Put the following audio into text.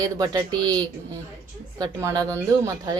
ಬಟಾಟಿ cut ಮಾಡೋದೊಂದು ಮತ್ತು ಹಳೆ.